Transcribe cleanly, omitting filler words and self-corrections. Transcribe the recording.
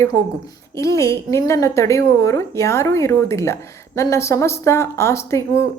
ಹೋಗು. ಇಲ್ಲಿ ನಿನ್ನನ್ನು ತಡೆಯುವವರು ಯಾರೂ ಇರುವುದಿಲ್ಲ. ನನ್ನ ಸಮಸ್ತ ಆಸ್ತಿಗೂ.